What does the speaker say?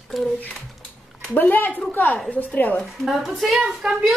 Короче. Блять, рука застряла. Пациент в компьютере.